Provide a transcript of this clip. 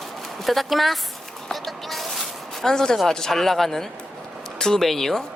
いただきます. 한솥에서 아주 잘 나가는 두 메뉴.